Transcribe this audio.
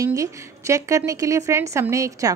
Check करने के लिए फ्रेंड्स हमने एक चाकू।